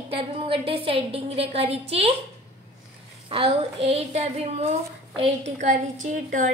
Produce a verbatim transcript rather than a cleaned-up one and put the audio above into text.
ଏଇଟା ବି ମୁଁ ଗୋଟେ ସେଡ଼ିଂରେ କରିଛି। ଆଉ ଏଇଟା ବି ମୁଁ ଏଇଠି କରିଛି।